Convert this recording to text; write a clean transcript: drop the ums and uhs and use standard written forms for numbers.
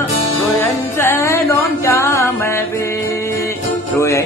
Rồi anh sẽ đón cha mẹ về, rồi anh.